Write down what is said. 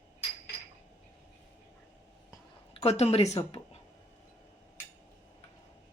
ಕೊತ್ತಂಬರಿ ಸೊಪ್ಪು.